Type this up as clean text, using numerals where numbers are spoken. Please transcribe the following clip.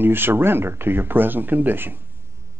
You surrender to your present condition.